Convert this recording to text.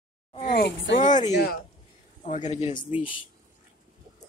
Oh, buddy. Oh, I gotta get his leash.